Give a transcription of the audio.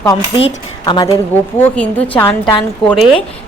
Complete. আমাদের গপুও কিন্তু চান টান করে।